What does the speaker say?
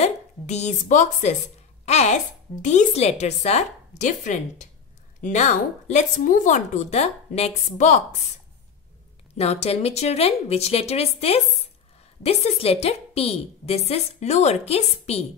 These boxes, as these letters are different. Now let's move on to the next box. Now tell me children, which letter is this? This is letter P. This is lowercase p.